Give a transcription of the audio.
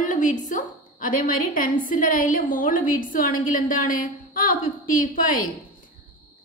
ബീഡ്സും അതേമാതിരി ടെൻസിലെ ലൈനിൽ മോളിൽ ബീഡ്സും ആണെങ്കിൽ എന്താണ്? 55.